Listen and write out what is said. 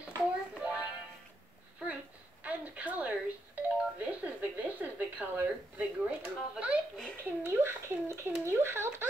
For fruits and colors. This is the color, the gray of. Can you help?